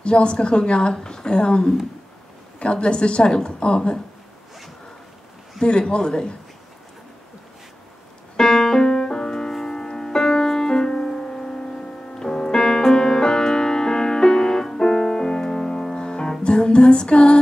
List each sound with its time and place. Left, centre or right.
0.0 s a woman's voice: left
5.6 s a woman's voice: left
8.4 s music: centre